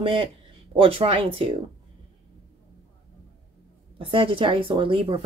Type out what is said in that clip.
Or trying to. A Sagittarius or a Libra.